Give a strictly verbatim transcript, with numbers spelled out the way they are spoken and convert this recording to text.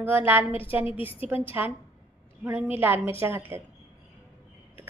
लाल मिरच्यानी दिसती पण छान, म्हणून मी लाल मिरच्या घातल्यात.